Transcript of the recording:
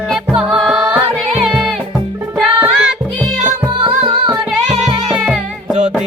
পরে ডাকিও মোরে। যদি।